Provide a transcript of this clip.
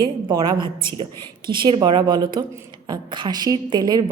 বড়া ভাজছিল। কিসের বড়া বলো তো? খাসির তেলের।